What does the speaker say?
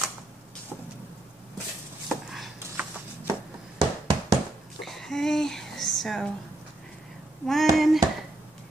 Okay, so 1.